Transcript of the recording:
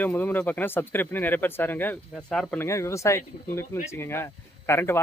முதல் முறை பார்க்கணும், சப்ஸ்கிரைப் பண்ணி நிறைய பேர் ஷேர் பண்ணுங்கள். விவசாயிகளுக்குன்னு வச்சுக்கோங்க, கரண்ட்.